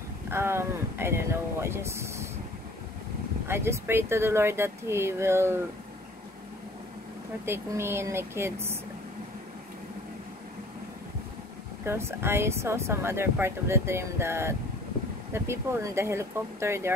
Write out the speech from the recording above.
I don't know. I just pray to the Lord that He will protect me and my kids, because I saw some other part of the dream that the people in the helicopter, they